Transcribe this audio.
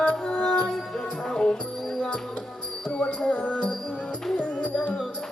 ายเข้าเมืองกลัวเกิดเรื่อง